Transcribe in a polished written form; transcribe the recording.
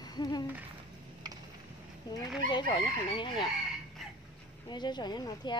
Nws muaj ib lub zeb zom nyob qhov no thiab yom. Muaj ib zeb zom nyob no thiab.